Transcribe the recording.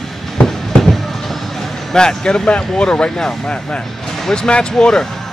Matt, get him Matt water right now. Matt. Where's Matt's water?